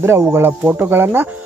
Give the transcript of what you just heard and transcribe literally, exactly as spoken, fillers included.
ಅವುಗಳ ಫೋಟೋಗಳನ್ನು.